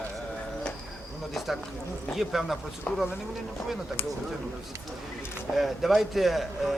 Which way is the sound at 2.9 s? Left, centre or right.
Centre.